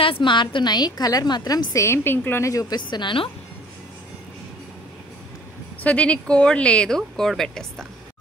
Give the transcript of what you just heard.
మారుతున్నాయి, కలర్ మాత్రం సేమ్ పింక్లోనే చూపిస్తున్నాను. సో దీనికి కోడ్ లేదు, కోడ్ పెట్టేస్తా.